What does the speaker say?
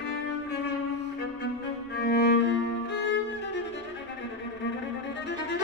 (no speech)